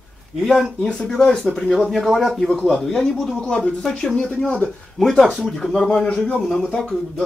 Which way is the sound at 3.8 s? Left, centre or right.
Centre.